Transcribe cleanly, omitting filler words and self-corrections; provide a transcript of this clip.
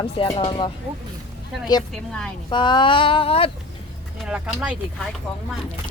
300,000แล้วบ่ เก็บเต็มง่ายนี่ ปาด นี่ละกำไรที่ขายของมากเนี่ย